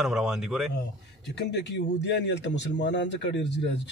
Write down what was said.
روان دي ګوره. چې کوم ځای کې يهوديان یې هلته مسلمانان ځکه ډېر ځي راځي.